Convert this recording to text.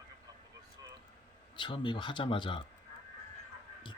처음에 이거 하자마자 이